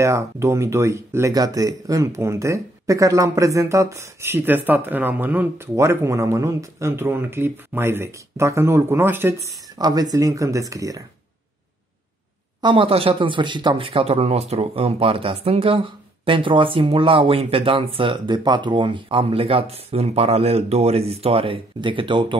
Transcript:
2002 legate în punte, pe care l-am prezentat și testat în amănunt, oarecum în amănunt, într-un clip mai vechi. Dacă nu îl cunoașteți, aveți link în descriere. Am atașat în sfârșit amplificatorul nostru în partea stângă. Pentru a simula o impedanță de 4 ohmi am legat în paralel două rezistoare de câte 8